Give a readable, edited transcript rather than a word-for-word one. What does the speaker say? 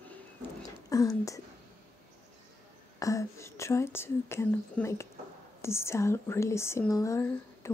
And I've tried to kind of make this style really similar to